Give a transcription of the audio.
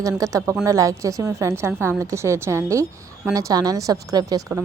కనుక తప్పకుండా లైక్ చేసి మీ ఫ్రెండ్స్ అండ్ ఫ్యామిలీకి షేర్ చేయండి. మన ఛానల్ని సబ్స్క్రైబ్ చేసుకోవడం.